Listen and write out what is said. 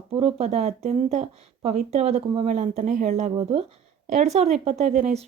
ಅಪರೂಪದ ಅತ್ಯಂತ ಪವಿತ್ರವಾದ ಕುಂಭಮೇಳ ಅಂತಲೇ ಹೇಳಲಾಗೋದು. 2025ನೇ.